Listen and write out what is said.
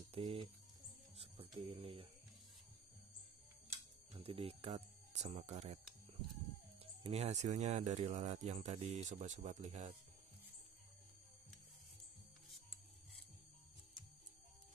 Nanti seperti ini ya. Nanti diikat sama karet. Ini hasilnya dari lalat yang tadi sobat-sobat lihat.